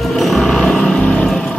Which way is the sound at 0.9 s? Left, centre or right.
Centre.